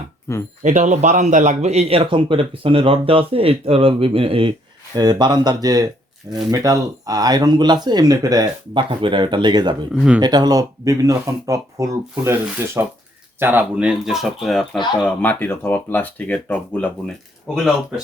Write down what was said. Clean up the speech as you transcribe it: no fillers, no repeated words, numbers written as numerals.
এটা হলো বারান্দায় লাগবে, এই এরকম করে পিছনে রড দেওয়া আছে। এই বারান্দার যে মেটাল আয়রন গুলো আছে এমনি করে বাঁকা করে এটা লেগে যাবে। এটা হলো বিভিন্ন রকম টপ, ফুলের যেসব চারা বুনে, যেসব আপনার মাটির অথবা প্লাস্টিকের টপ গুলা বুনে, ওগুলা উপরে।